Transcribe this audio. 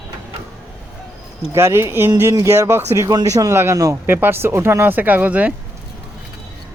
গাড়ির engine, gearbox recondition লাগানো, papers ওঠানো আছে কাগজে।